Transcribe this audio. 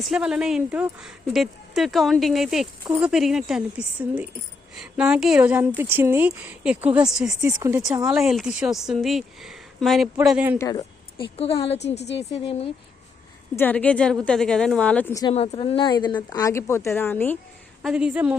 స్ట్రెస్ల వలన ఏంటో death counting అయితే ఎక్కువగా పెరిగినట్టు అనిపిస్తుంది. నాకే ఈరోజు అనిపించింది, ఎక్కువగా స్ట్రెస్ తీసుకుంటే చాలా హెల్త్ ఇష్యూ వస్తుంది. మా ఆయన ఎప్పుడు అదే అంటాడు, ఎక్కువగా ఆలోచించి చేసేదేమి జరుగుతుంది కదా, నువ్వు ఆలోచించిన మాత్రాన ఏదైనా ఆగిపోతుందా అని. అది నిజము.